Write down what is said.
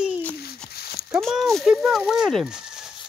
Come on, keep up with him.